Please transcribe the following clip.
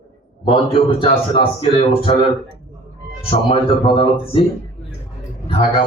মঞ্চে উপস্থিত আছেন আজকের এই অনুষ্ঠানের সম্মানিত প্রধান অতিথি ঢাকা।